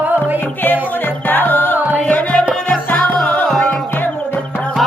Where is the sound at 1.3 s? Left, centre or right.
Left.